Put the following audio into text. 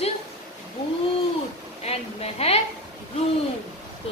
Booth and Mehroon.